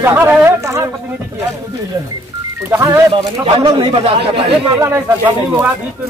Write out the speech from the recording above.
जहाँ रहे तहाँ प्रतिनिधि किया है, जहाँ है हम लोग नहीं बर्दाश्त कर पाएंगे। मामला नहीं सर, बबनी में हुआ, बीच।